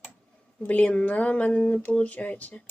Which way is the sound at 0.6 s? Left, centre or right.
Left.